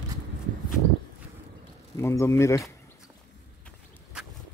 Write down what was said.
Mondom, mire.